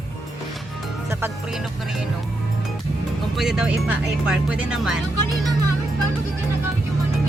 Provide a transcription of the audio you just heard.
Sa pagprino-prino. Kung pwede daw i-park, pwede naman. Yung kanina namin, paano ginagamit yung ano?